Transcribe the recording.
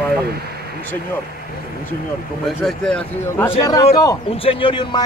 Un señor, un señor, como Eso este ha sido. Un señor y un maestro.